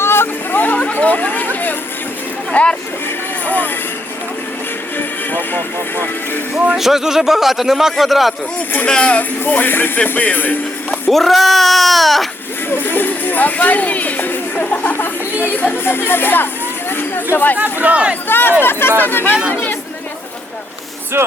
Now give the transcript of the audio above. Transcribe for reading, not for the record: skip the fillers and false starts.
Щось дуже багато, нема квадрату. Руку на ноги прицепили. Ура! Давай. Не надо, не надо. Все.